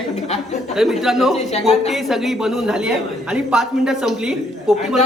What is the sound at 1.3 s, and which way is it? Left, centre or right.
Speech, left.